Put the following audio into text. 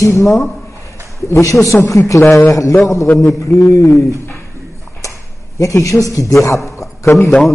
Les choses sont plus claires, l'ordre n'est plus... Il y a quelque chose qui dérape, quoi. Comme dans